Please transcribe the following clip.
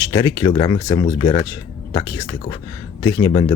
4 kg chcę uzbierać takich styków. Tych nie będę.